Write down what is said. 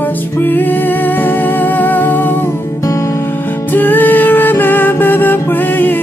Was real. Do you remember the way?